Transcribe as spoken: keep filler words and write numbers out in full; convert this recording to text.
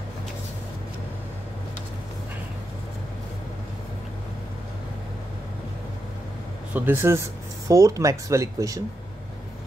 So this is fourth Maxwell equation.